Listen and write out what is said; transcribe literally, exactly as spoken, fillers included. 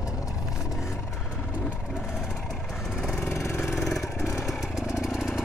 (no speech)